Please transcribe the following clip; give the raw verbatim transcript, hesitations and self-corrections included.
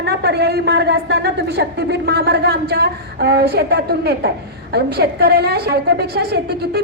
पर्यायी मार्ग असताना तुम्ही शक्तीपीठ महामार्ग आमच्या अ, शेतातून नेताय. अ, शेतकऱ्याला बायकोपेक्षा शेती किती?